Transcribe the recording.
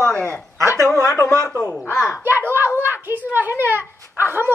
આવે. હા તે હું આંટો મારતો હોઉં. હા. યા ડોહા, હું આ ખીસરો હે ને આ હમો.